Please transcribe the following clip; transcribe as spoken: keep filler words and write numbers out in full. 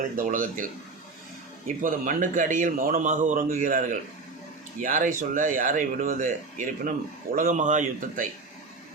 இந்த உலகத்தில். இப்போது மண்ணுக்கு அடியில் மௌனமாக உறங்குகிறார்கள். யாரை சொல்ல, யாரை விடுவது? இருப்பினும் உலக மகா யுத்தத்தை.